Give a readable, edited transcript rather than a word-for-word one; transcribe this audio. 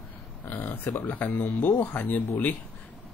Sebab belakang nombor hanya boleh.